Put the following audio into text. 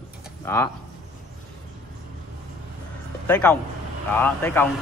Đó. Tế công. Đó, tế công.